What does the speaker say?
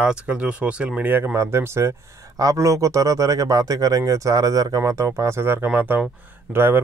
आजकल जो social media के माध्यम से आप लोगों को तरह तरह के बातें करेंगे, 4000 कमाता हूँ, 5000 कमाता हूँ, ड्राइवर।